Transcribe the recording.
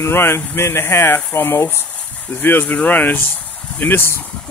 Running, minute and a half almost. This video's been running, and this is